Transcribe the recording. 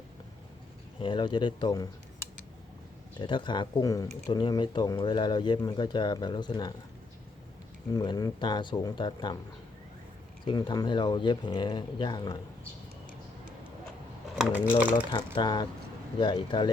แหเราจะได้ตรง แต่ถ้าขากุ้งตัวนี้ไม่ตรง เวลาเราเย็บมันก็จะแบบลักษณะ เหมือนตาสูงตาต่ำ ซึ่งทำให้เราเย็บแหยากหน่อย เหมือนเราถักตาใหญ่ตาเล็ก